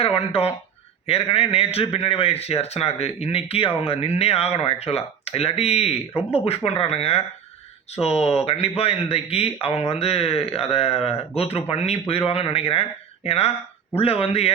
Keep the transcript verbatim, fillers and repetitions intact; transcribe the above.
வந்துட்டோம். ஏற்கனவே நேற்று பின்னடைவாயிடுச்சு அர்ச்சனாக்கு. இன்னைக்கு அவங்க நின்னே ஆகணும் ஆக்சுவலாக, இல்லாட்டி ரொம்ப புஷ் பண்ணுறானுங்க. ஸோ கண்டிப்பாக இன்றைக்கு அவங்க வந்து அதை கோத்ரூ பண்ணி போயிடுவாங்கன்னு நினைக்கிறேன். ஏன்னா உள்ளே வந்து.